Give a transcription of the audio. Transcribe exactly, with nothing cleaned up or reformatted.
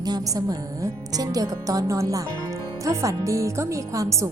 งามเสมอ เช่นเดียวกับตอนนอนหลับ ถ้าฝันดีก็มีความสุข